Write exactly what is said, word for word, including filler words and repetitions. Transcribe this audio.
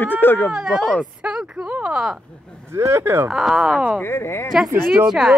You did like a Oh, that boss. looks so cool. Damn. Oh. Good, eh? Jesse, you, you try.